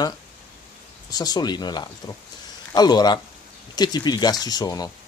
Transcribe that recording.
Sassolino è l'altro. Allora, che tipi di gas ci sono?